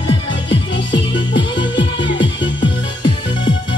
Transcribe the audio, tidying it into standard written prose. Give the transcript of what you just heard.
(no speech)